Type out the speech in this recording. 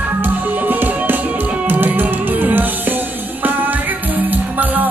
ไอ้หนุ่มเมืองกรุงไม้มุ่งมาล